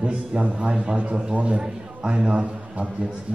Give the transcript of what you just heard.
Christian Heim weiter vorne. Einer hat jetzt die